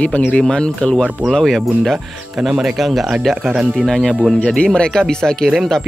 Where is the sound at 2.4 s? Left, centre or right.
Centre.